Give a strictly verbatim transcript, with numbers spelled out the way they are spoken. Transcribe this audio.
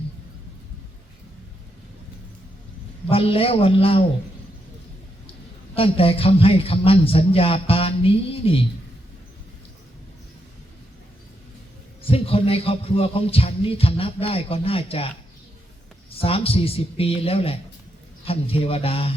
วันแล้ววันเล่า ตั้งแต่คำให้คำมั่นสัญญาปานนี้นี่ ซึ่งคนในครอบครัวของฉันนี่ถ้านับได้ก็น่าจะ สามสี่สิบปีแล้วแหละ ท่านเทวดา